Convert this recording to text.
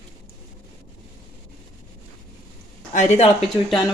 അരി തിളപ്പിച്ച് ഊറ്റാൻ.